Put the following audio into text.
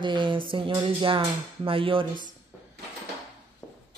De señores ya mayores.